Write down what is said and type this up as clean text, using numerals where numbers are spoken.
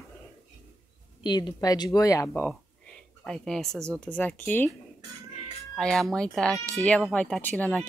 E do pé de goiaba, ó. Aí tem essas outras aqui. Aí a mãe tá aqui, ela vai tá tirando aqui.